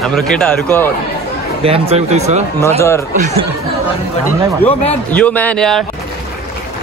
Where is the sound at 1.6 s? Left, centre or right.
Centre.